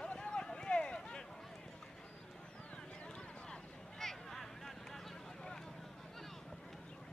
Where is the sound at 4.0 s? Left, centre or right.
Centre.